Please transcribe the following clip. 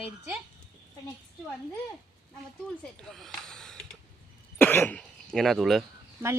ஆயிடுச்சு. இப்போ நெக்ஸ்ட் வந்து நம்ம தூள் சேர்த்துக்க போகிறோம். என்ன தூள்?